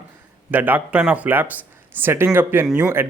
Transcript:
The doctrine of lapse, setting up a new.